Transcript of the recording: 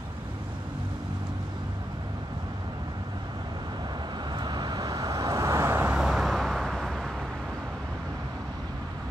(no speech)